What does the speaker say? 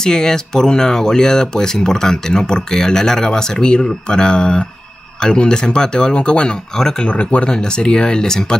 Si es por una goleada, pues importante, ¿no? Porque a la larga va a servir para algún desempate o algo, aunque bueno, ahora que lo recuerdo, en la Serie A el desempate